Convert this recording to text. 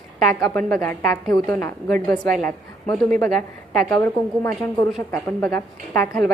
टाक आपण बघा टाक ठेवतो ना घट बसवायला, मग तुम्ही बघा टाकावर कुंकुमार्चन करू शकता, पण बघा टाक हलवा.